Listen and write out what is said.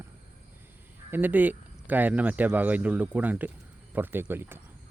എന്നിട്ട് ഈ കയറിന്റെ മറ്റേ ഭാഗം അതിന്റെ ഉള്ളിൽ കൂടെ അങ്ങോട്ട് പുറത്തേക്ക് വലിക്കുക.